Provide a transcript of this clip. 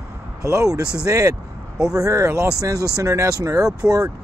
Hello, this is Ed over here at Los Angeles International Airport.